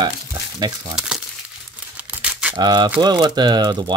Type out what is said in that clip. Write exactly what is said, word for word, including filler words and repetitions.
Alright, next one. Uh, I forgot what the, the